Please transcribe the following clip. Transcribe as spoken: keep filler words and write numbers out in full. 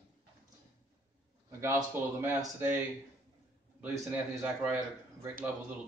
The Gospel of the Mass today, I believe Saint Anthony Zaccaria had a great love of little